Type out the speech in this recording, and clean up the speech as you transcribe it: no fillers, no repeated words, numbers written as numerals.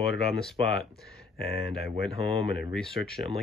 Bought it on the spot. And I went home and I researched it. I'm like,